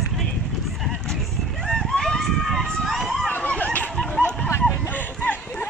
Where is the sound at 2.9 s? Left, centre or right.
Centre.